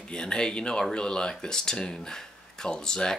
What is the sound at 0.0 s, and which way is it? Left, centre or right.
Speech, centre.